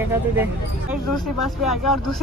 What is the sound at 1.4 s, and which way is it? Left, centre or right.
Speech, left.